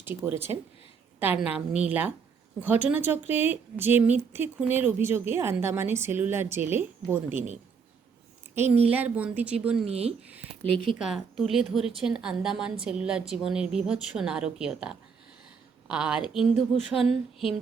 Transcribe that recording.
করেছেন। তার নাম নীলা। ঘটনাচক্রে যে মিথ্যে খুনের অভিযোগে আন্দামানে সেলুলার জেলে বন্দিনী। এই নীলার বন্দি জীবন নিয়েই লেখিকা তুলে ধরেছেন আন্দামান সেলুলার জীবনের বীভৎস নারকীয়তা। আর ইন্দুভূষণ।